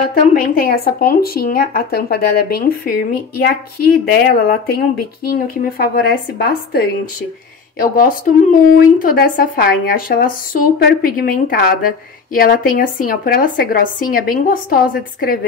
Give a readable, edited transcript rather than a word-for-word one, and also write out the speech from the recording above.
Ela também tem essa pontinha, a tampa dela é bem firme e aqui dela ela tem um biquinho que me favorece bastante. Eu gosto muito dessa Fine, acho ela super pigmentada e ela tem assim, ó, por ela ser grossinha, bem gostosa de escrever.